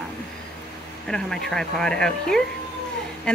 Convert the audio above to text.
I don't have my tripod out here. And